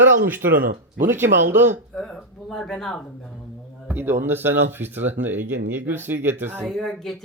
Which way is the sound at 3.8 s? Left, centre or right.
Right.